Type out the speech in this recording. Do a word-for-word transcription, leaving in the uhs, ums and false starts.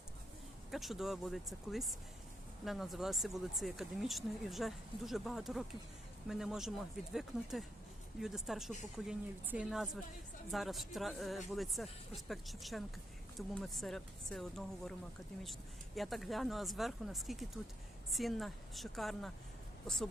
Яка чудова вулиця. Колись вона називалася вулицею Академічною, і вже дуже багато років ми не можемо відвикнути, люди старшого покоління, від цієї назви. Зараз вулиця проспект Шевченка, тому ми все, все одно говоримо Академічно. Я так глянула зверху, наскільки тут цінна, шикарна особлива.